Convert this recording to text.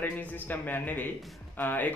Operating system එකක් නෙවෙයි. ඒක.